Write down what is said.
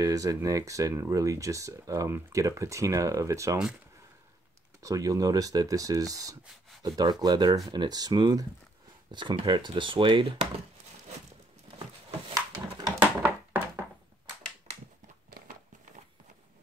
And nicks and really just get a patina of its own. So you'll notice that this is a dark leather and it's smooth. Let's compare it to the suede.